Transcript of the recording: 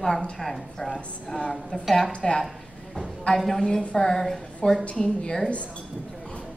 Long time for us. The fact that I've known you for 14 years.